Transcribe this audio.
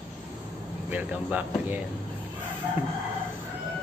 Welcome back again.